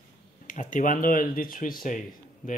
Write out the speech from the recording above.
Activando el DIP Switch 6 de